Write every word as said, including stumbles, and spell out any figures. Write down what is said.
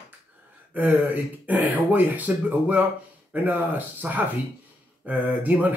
آه، هو يحسب، هو أنا صحفي آه، ديما.